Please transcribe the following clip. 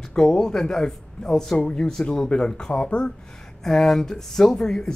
Gold, and I've also used it a little bit on copper. And silver.